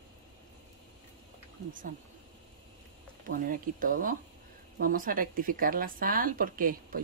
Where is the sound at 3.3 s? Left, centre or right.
Right.